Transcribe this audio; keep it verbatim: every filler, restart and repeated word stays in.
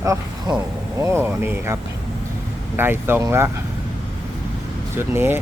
โอ้โห นี่ครับ ได้ทรงละ ชุดนี้